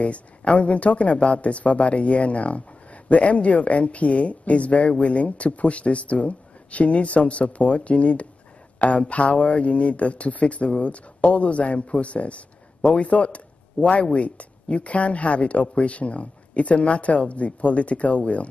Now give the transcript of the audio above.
And we've been talking about this for about a year now. The MD of NPA is very willing to push this through. She needs some support. You need power. You need to fix the roads. All those are in process. But we thought, why wait? You can have it operational. It's a matter of the political will.